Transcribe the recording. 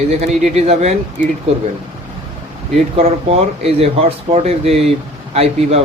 এই যে এখানে এডিটে যাবেন, এডিট করবেন। এডিট করার পর এই যে হটস্পটের যে আইপি বা